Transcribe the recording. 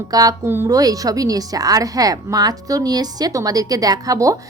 লঙ্কা, কুমড়ো এইসবই নিয়ে এসছে। আর হ্যাঁ, মাছ তো নিয়ে এসছে, তোমাদেরকে দেখাবো।